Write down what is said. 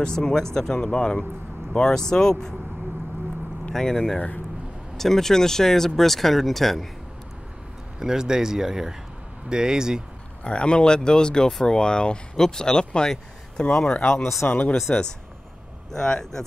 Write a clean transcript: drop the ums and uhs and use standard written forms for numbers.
There's some wet stuff down the bottom. Bar of soap, hanging in there. Temperature in the shade is a brisk 110. And there's Daisy out here. Daisy. All right, I'm gonna let those go for a while. Oops, I left my thermometer out in the sun. Look what it says. That's